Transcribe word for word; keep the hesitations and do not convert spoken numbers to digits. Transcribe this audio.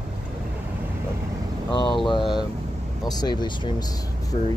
I'll, uh, I'll save these streams for